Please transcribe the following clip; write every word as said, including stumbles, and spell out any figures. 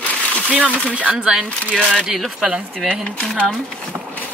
Die Klima muss nämlich an sein für die Luftballons, die wir hinten haben.